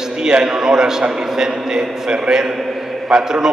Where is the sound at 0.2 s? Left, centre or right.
Right.